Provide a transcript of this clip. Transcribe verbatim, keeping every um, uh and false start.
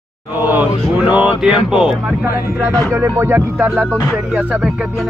Dos, uno, tiempo. Marca la entrada, yo le voy a quitar la tontería. Sabes que viene.